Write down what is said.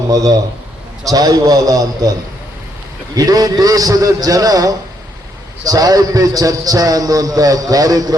ಮಗ ಚಾಯ್ವಾಲ ಅಂತ. ಇಡೀ ದೇಶದ ಜನ ಚಾಯ್ ಪೇ ಚರ್ಚಾ ಅನ್ನುವಂತ ಕಾರ್ಯಕ್ರಮ.